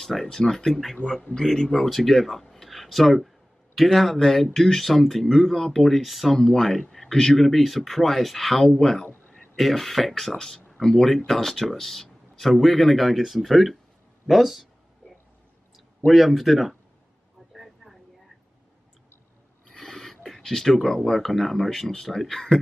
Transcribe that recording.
States, and I think they work really well together. So get out there, do something, move our body some way, because you're going to be surprised how well it affects us and what it does to us. So we're going to go and get some food. Loz? Yes. What are you having for dinner? I don't know yet. She's still got to work on that emotional state.